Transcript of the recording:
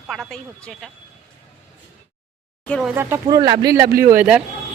পাড়াতেই হচ্ছে এটা। আজকের ওয়েদারটা পুরো lovely lovely weather.